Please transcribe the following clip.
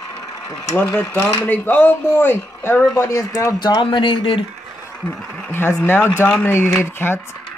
Bloodvet dominates. Oh boy! Everybody has now dominated. Has now dominated Cats.